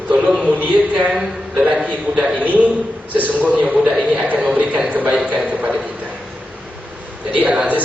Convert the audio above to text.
Tolong muliakan lelaki budak ini, sesungguhnya budak ini akan memberikan kebaikan kepada kita. Jadi Al-Aziz.